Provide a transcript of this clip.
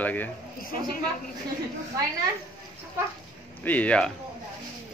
Lagi. Mainan. Sumpah. Iya.